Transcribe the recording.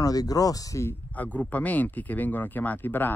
Sono dei grossi aggruppamenti che vengono chiamati brame.